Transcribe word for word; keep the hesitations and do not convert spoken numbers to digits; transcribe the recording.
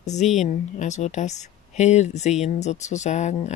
Sehen, also das Hellsehen sozusagen.